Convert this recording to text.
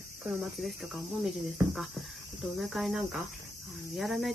黒松ですとかもみじですとか、あと植え替えなんかやらない。